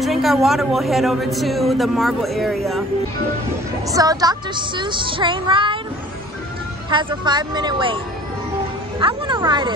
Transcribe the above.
Drink our water, we'll head over to the marble area. So Dr. Seuss train ride has a 5-minute wait. I want to ride it.